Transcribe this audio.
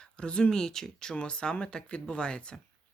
розуміючи, чому саме так відбувається.